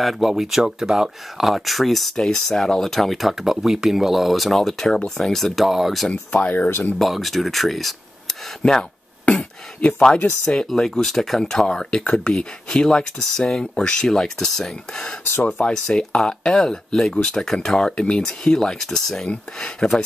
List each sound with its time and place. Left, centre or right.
0.0 s speech: centre
2.1 s speech: centre
6.0 s speech: left
6.7 s speech: left
7.0 s speech: centre
8.6 s speech: left
9.2 s a sound: left
10.4 s speech: centre
10.7 s speech: centre